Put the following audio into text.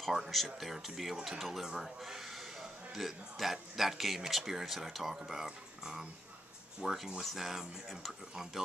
Partnership there to be able to deliver that game experience that I talk about. Working with them on building.